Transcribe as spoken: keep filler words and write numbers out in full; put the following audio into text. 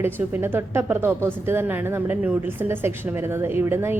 മേടിച്ചു. പിന്നെ തൊട്ടപ്പുറത്ത് ഓപ്പോസിറ്റ് തന്നെയാണ് നമ്മുടെ നൂഡിൽസിന്റെ സെക്ഷൻ വരുന്നത്. ഇവിടുന്ന്.